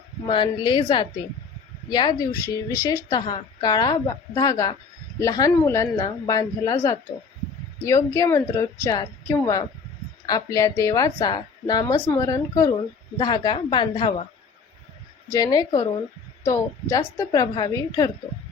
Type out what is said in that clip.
मानले जाते. या दिवशी विशेषतः काळा धागा लहान मुलांना बांधला जातो. योग्य मंत्रोच्चार किंवा आपल्या देवाचा नामस्मरण करून धागा बांधावा, जेणेकरून तो जास्त प्रभावी ठरतो.